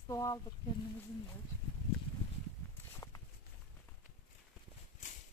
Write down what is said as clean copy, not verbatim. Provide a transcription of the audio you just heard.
Doğaldır, kendimizindir.